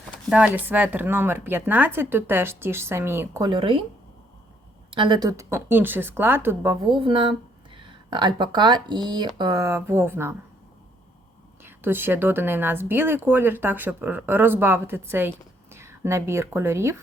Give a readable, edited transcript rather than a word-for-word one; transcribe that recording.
Далі светр номер 15, тут теж ті ж самі кольори, але тут інший склад, тут бавовна, альпака і вовна. Тут ще доданий у нас білий колір, так, щоб розбавити цей набір кольорів.